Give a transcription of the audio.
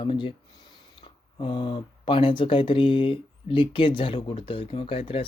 म्हणजे पाण्याचं काहीतरी लिकेज झालं कुठं तर किंवा काहीतरी.